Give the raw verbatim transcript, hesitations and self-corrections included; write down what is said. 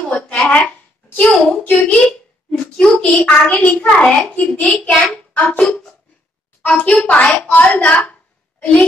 होता है। क्यों? क्योंकि क्योंकि आगे लिखा है कि they can occupy all the।